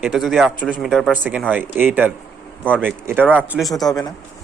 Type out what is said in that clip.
এটা যদি 48 metre per second হয়, এইটার ভরবেগ, এটারও 48 হতে হবে না?